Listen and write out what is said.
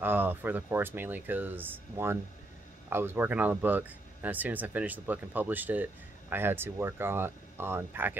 for the course, mainly because, one, I was working on a book, and as soon as I finished the book and published it, I had to work on